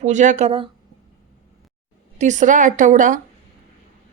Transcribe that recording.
पूजा करा. तिसरा आठवडा.